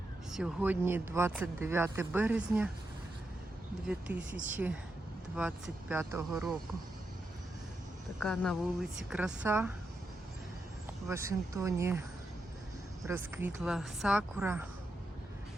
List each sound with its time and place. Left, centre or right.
0.3 s speech: centre
3.8 s speech: centre
4.4 s a woman's voice: right
5.4 s speech: centre
8.2 s speech: centre
11.1 s speech: centre
13.1 s speech: centre